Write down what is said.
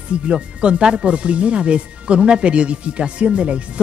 Siglo, contar por primera vez con una periodificación de la historia.